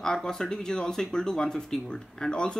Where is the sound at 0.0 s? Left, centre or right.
Centre.